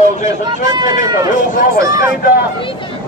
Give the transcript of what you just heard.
26 is dat Hulshoff uit Scheemda.